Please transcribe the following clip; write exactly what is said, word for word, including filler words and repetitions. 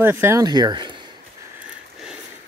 I found here.